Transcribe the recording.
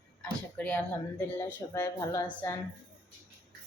আশা করি আলহামদুলিল্লাহ সবাই ভালো আছেন।